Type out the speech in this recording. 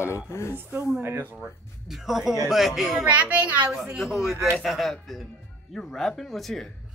Funny. Still I just No way. You were rapping, I was singing. No, that happened. You're rapping? Let's hear it.